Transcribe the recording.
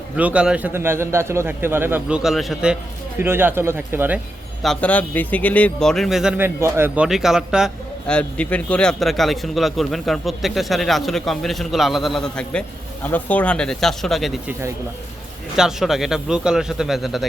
Blue কালারের সাথে magenta আঁচলও থাকতে পারে বা ব্লু কালারের সাথে ফিরোজা আঁচলও থাকতে পারে। তো আপনারা বেসিক্যালি বডির মেজারমেন্ট, বডির কালারটা ডিপেন্ড করে আপনারা কালেকশনগুলো করবেন, কারণ প্রত্যেকটা শাড়ির আঁচলের কম্বিনেশনগুলো আলাদা আলাদা থাকবে। আমরা 400-এ 400 টাকায় দিচ্ছি শাড়িগুলো, 400 টাকা। এটা ব্লু কালারের সাথে ম্যাজেন্ডা।